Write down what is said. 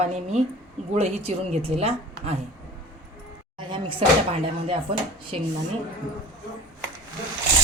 आणि मी गुळही चिरून घेतलेला आहे. ह्या मिक्सरच्या भांड्यामध्ये आपण शेंगदाणे.